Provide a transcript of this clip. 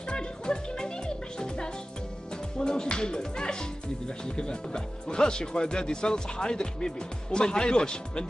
راجل خوف كيما انت ما يذبحش الكباش. وأنا واش ندير لك؟ يذبحش الكباش. الغاشي خويا دادي، صح عيدك حبيبي. وما ندكوش. ما.